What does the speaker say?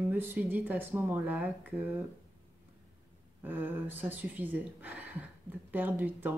Je me suis dit à ce moment-là que ça suffisait de perdre du temps.